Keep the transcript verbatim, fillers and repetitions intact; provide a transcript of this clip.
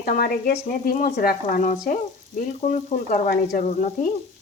તમારે ગેસને ધીમો જ રાખવાનો છે, બિલકુલ ફૂલ કરવાની જરૂર નથી.